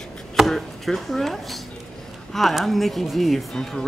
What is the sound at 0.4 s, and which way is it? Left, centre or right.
Chopping, centre.